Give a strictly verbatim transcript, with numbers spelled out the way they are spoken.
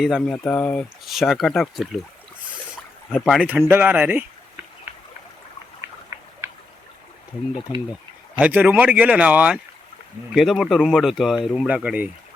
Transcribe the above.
आम्ही आता शाकाटाक सुटलो. अरे, पाणी थंडगार आहे रे, थंड थंड. हयचं रुमड गेलो ना वान, केदो मोठं रुमड होतोय रुमडाकडे.